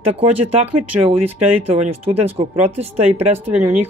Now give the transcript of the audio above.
Takođe takmiče u diskreditovanju studentskog protesta i predstavljanju.